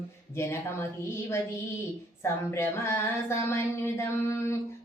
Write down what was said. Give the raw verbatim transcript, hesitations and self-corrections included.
ജനകമഹീപതി സംഭ്രമ സമന്വിതം.